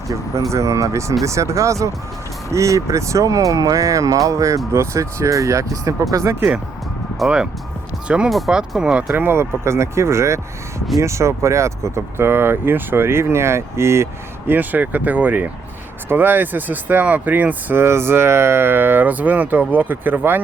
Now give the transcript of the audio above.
Бензину на 80 газу, і при цьому ми мали досить якісні показники. Але в цьому випадку ми отримали показники вже іншого порядку, тобто іншого рівня і іншої категорії. Складається система Prince з розвинутого блоку керування.